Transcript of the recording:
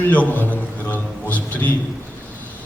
풀려고 하는 그런 모습들이.